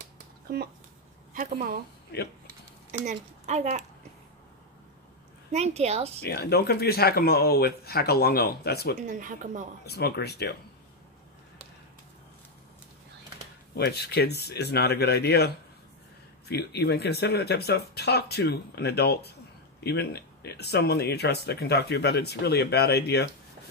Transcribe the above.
Come on. Hakamo-o. Yep. And then I got Ninetales. Yeah, and don't confuse Hakamo-o with Hakalungo. That's what and then Hakamo-o smokers do. Which, kids, is not a good idea. If you even consider that type of stuff, talk to an adult, even someone that you trust that can talk to you about it. It's really a bad idea.